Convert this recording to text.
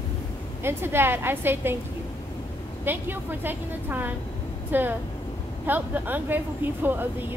And to that, I say thank you. Thank you for taking the time to help the ungrateful people of the